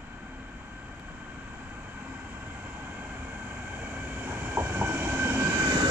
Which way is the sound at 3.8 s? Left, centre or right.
Right.